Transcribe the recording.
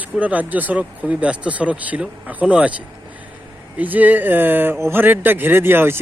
পুরো রাজ্য সড়ক খুবই ব্যস্ত সড়ক ছিল, এখনও আছে। এই যে ওভারহেডটা ঘিরে দেওয়া হয়েছে।